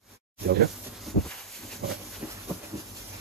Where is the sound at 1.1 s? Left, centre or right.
Centre.